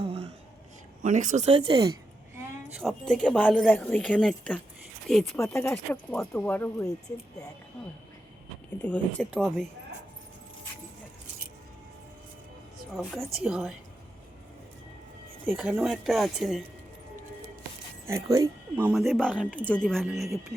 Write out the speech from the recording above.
অনেক শসা হয়েছে। সব থেকে ভালো দেখো এখানে একটা তেজপাতা গাছটা কত বড় হয়েছে দেখো, কিন্তু হয়েছে টবে। সব গাছই হয়। এখানেও একটা আছে রে। দেখো, আমাদের বাগানটা যদি ভালো লাগে।